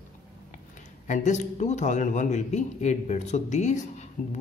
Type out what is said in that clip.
and this 2001 will be 8 bits. So these